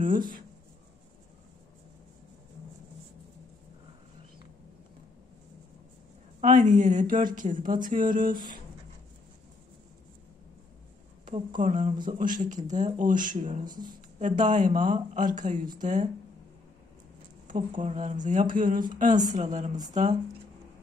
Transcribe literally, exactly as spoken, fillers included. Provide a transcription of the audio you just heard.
Aynı yere dört kez batıyoruz. Popcornlarımızı o şekilde oluşturuyoruz ve daima arka yüzde popcornlarımızı yapıyoruz. Ön sıralarımızda.